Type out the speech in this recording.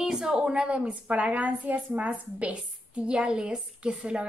Hizo una de mis fragancias más bestiales que se lo